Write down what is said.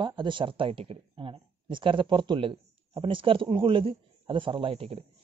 അത് ഷർത്തായിട്ടിക്കട്. അങ്ങനെ നിസ്കാരത്തെ പുറത്തുള്ളത്. അപ്പം നിസ്കാരത്തെ ഉൾക്കൊള്ളത് അത് ഫറലായിട്ടിക്കട്.